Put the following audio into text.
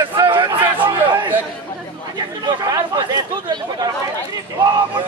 É tudo.